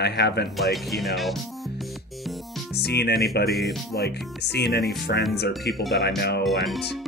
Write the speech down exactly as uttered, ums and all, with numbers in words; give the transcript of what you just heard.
I haven't, like, you know, seen anybody, like, seen any friends or people that I know, and